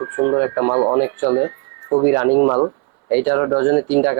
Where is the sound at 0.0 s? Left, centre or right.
Right.